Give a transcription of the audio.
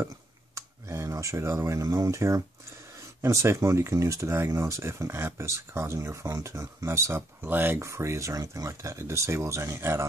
And I'll show you the other way in a moment here. In safe mode, you can use to diagnose if an app is causing your phone to mess up, lag, freeze, or anything like that. It disables any add-on.